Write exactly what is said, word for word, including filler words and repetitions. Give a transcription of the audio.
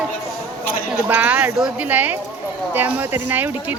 म्हणजे बाळ डोस दिलाय, त्यामुळे तरी नाही एवढी.